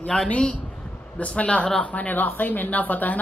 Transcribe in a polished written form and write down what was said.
यानी बिस्मिल्लाहिर्रहमानिर्रहीम, इन्ना फतहना।